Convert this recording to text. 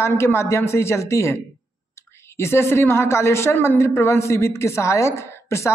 के माध्यम से ही चलती है। इसे श्री महाकालेश्वर मंदिर प्रबंध समिति के सहायक।